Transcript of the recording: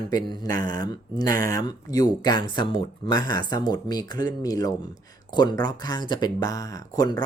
เป็นน้ำน้ำอยู่กลางสมุทรมหาสมุทรมีคลื่นมีลม คนรอบข้างจะเป็นบ้า คนร